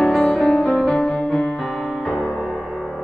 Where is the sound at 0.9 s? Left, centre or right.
Centre.